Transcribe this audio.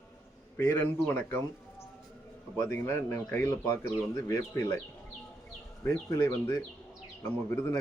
பேரன்பு வணக்கம். இப்போ பார்த்தீங்கன்னா நம்ம கையில் பார்க்குறது வந்து வேப்பிலை. வேப்பிலை வந்து நம்ம விருதுநகர்.